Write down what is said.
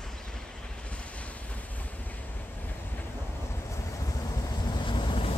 (no speech)